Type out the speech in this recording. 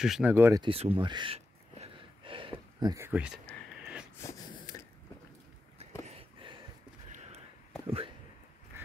Na gore ti se umoriš. Kako ide.